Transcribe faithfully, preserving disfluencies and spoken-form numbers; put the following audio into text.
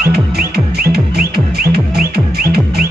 (no speech)